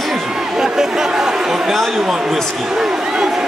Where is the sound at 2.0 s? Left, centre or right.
Centre.